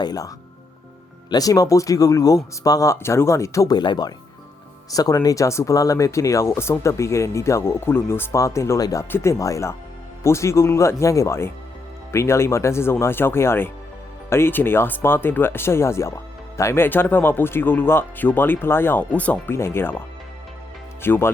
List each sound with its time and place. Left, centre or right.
0.0 s speech: centre
1.3 s speech: centre
21.0 s speech: centre